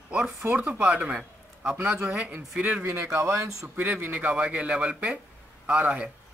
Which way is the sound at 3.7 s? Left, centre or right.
Right.